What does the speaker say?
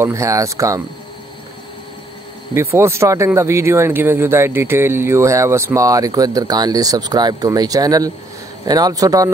Has come. Before starting the video and giving you the detail, you have a small request, kindly subscribe to my channel and also turn